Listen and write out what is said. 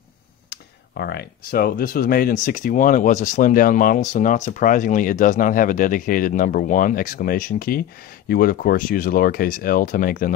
All right, so this was made in 61. It was a slimmed down model, so not surprisingly, it does not have a dedicated number one exclamation key. You would, of course, use a lowercase l to make the